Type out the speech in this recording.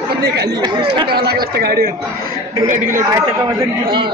पण नाही खाली लागलं असतं गाडीवर. त्याचं वजन किती?